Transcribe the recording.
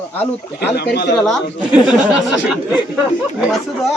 ಹಾಲು ಹಾಲು ಕರಿತೀರಲ್ಲ, ಹಸುದು.